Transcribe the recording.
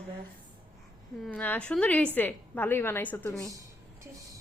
সুন্দরই হয়েছে, ভালোই বানাইছো তুমি।